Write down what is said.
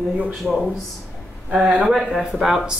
The Yorkshire Wolds, and I worked there for about